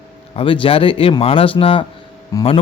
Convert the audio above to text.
હવે જ્યારે એ માણસના મન